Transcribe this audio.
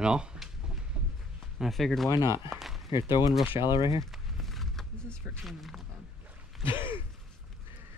At all. And I figured, why not? Here, throw one real shallow right here. This is for tuning. Hold on.